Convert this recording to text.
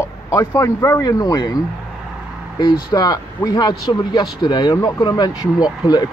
I find very annoying is that we had somebody yesterday, I'm not going to mention what political